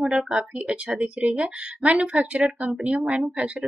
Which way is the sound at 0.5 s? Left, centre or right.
Right.